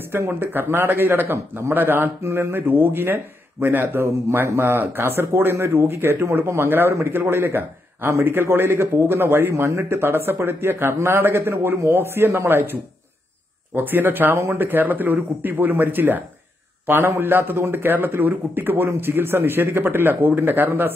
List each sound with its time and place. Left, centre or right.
0.1 s speech: right
13.7 s speech: right